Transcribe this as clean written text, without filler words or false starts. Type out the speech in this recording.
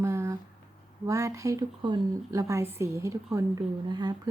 มาวาดให้ทุกคนระบายสีให้ทุกคนดูนะคะ